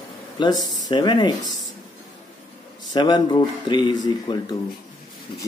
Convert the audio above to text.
Plus 7x 7 root 3 is equal to.